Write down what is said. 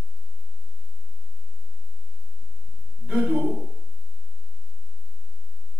De dos.